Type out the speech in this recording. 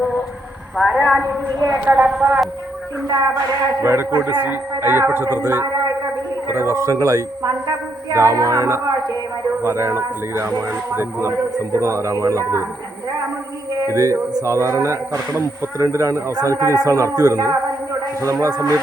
വേഴക്കോട്ട് ശ്രീ അയ്യപ്പ ക്ഷേത്രത്തിൽ കുറേ വർഷങ്ങളായി രാമായണ പാരായണം അല്ലെങ്കിൽ രാമായണത്തിലേക്ക് സമ്പൂർണ്ണ രാമായണം നടന്നു വരുന്നത്. ഇത് സാധാരണ കർക്കിടകം 32-നാണ് അവസാനിക്കുന്ന ദിവസമാണ് നടത്തി വരുന്നത്. പക്ഷേ നമ്മളെ സമീപ